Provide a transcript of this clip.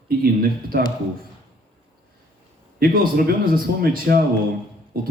i innych ptaków. Jego zrobione ze słomy ciało.